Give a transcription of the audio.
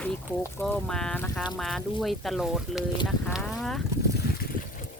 พี่โคกก็มานะคะ มาด้วยตลอดเลยนะคะ